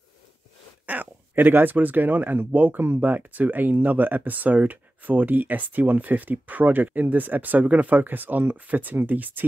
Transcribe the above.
Ow. Hey there guys, what is going on, and welcome back to another episode for the ST150 project. In this episode, we're going to focus on fitting these